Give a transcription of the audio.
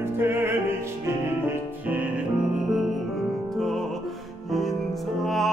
Ich nicht hinunter in.